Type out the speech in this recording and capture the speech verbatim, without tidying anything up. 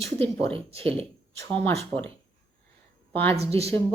কিছুদিন পরে ছেলে, ছ মাস পরে, পাঁচ ডিসেম্বর।